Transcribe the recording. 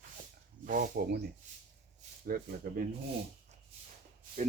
บ่อพวกมันนี่ เลิกแล้วก็เป็นฮู เป็น